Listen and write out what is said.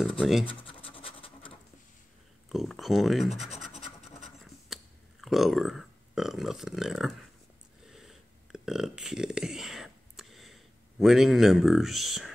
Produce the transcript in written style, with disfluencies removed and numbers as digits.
Gold coin. Clover. Oh, nothing there. Okay. Winning numbers.